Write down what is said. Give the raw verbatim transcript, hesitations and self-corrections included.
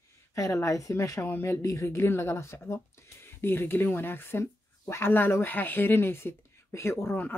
Kheyr Allaahisi. Meeshan waa meel dhiirigelin lagala socdo, dhiirigelin wanaagsan. Wax allaala waxaa xirinaysid wixii u roon.